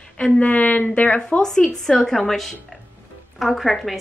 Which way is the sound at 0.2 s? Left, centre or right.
Left.